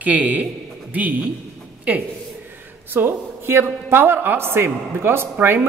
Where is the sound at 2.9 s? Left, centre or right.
Right.